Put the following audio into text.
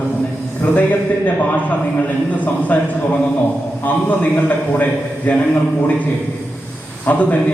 തന്നെ ഹൃദയത്തിന്റെ ഭാഷ നിങ്ങൾ എന്ന് സംസാരിച്ചു തുടങ്ങുന്നോ അന്ന് നിങ്ങളുടെ കൂടെ ജനങ്ങൾ കൂടിച്ചേരും. അത് തന്നെ.